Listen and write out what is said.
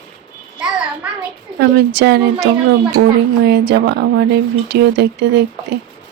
আমি জানি তোমরা বোরিং হয়ে যাবা আমার এই ভিডিও দেখতে দেখতে।